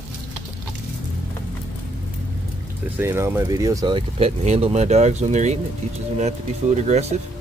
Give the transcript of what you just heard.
As I say in all my videos, I like to pet and handle my dogs when they're eating. It teaches them not to be food aggressive.